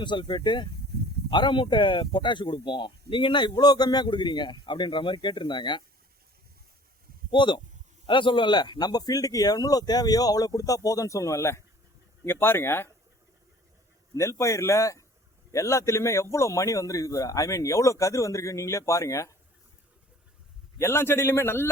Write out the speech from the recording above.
Sulphate, அரை மூட்டை potash கொடுப்போம், நீங்கள் என்ன இவ்வளோ கம்மியாக கொடுக்குறீங்க அப்படின்ற மாதிரி கேட்டிருந்தாங்க. போதும், அதான் சொல்லுவேன்ல, நம்ம ஃபீல்டுக்கு எவ்வளோ தேவையோ அவ்வளோ கொடுத்தா போதும்னு சொல்லுவேன்ல. இங்கே பாருங்க, நெல் பயிரில் எல்லாத்துலேயுமே எவ்வளோ மணி வந்துருக்கு, ஐ மீன் எவ்வளோ கதிர் வந்திருக்கு நீங்களே பாருங்க. எல்லா செடியிலுமே நல்ல.